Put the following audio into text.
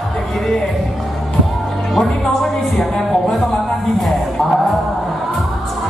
อย่างนี้นี่เอง วันนี้น้องไม่มีเสียงไงผมเลยต้องรับหน้าที่แทน